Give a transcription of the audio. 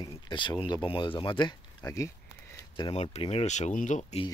El segundo pomo de tomate, aquí. Tenemos el primero, el segundo y